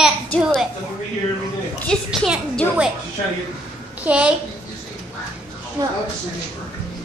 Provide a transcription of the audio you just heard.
Can't do it. Just can't do it. Okay? No.